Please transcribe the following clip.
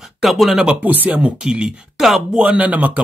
Kabwana na baposa ya mokili, kabwana na makambo.